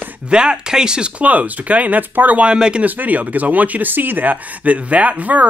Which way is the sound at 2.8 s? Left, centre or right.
Right.